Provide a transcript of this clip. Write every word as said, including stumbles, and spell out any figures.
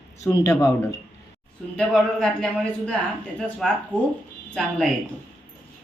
सुंठ powder. सुंठ powder घातल्यामुळे सुद्धा त्याचा स्वाद खूप चांगला येतो.